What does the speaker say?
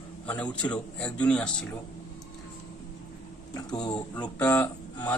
মানে উঠছিল, একজনই আসছিল। তো লোকটা মাছ।